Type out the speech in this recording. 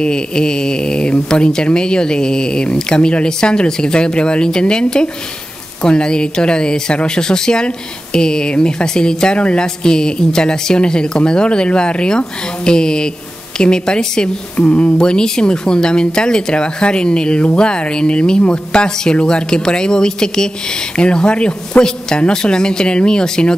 Que por intermedio de Camilo Alessandro, el secretario privado del intendente, con la directora de Desarrollo Social, me facilitaron las instalaciones del comedor del barrio, que me parece buenísimo y fundamental de trabajar en el lugar, en el mismo espacio, lugar, que por ahí vos viste que en los barrios cuesta, no solamente en el mío, sino